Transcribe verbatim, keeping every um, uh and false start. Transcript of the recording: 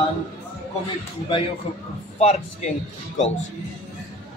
Dan kom jy by jou varkskenkuils.